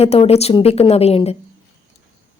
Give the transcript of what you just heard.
ത്തോടെ ചുംബിക്കുന്നവയുണ്ട്.